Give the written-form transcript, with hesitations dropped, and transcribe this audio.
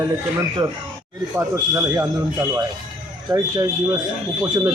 नंतर गेली 5 वर्ष झालं हे आंदोलन चालू आहे. 40-40 दिवस उपोषण.